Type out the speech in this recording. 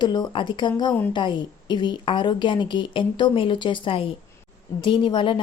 అధికంగా ఉంటాయి. ఇవి ఆరోగ్యానికి ఎంతో మేలు చేస్తాయి. దీని వలన.